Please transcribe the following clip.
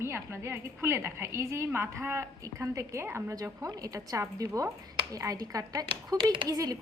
আমি আপনাদের আগে খুলে দেখাই। এই যে মাথা, এখান থেকে আমরা যখন এটা চাপ দিব, এই আইডি কার্ডটা খুবই ইজিলি।